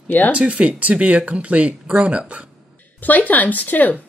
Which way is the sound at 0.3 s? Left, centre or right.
Right.